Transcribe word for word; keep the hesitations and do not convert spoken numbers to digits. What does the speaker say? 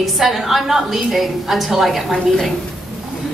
Said, and I'm not leaving until I get my meeting.